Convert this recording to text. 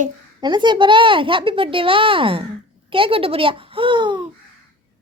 என்ன செய்ய போகிற? ஹாப்பி பர்த்டேவா? கேக் வெட்ட போறியா?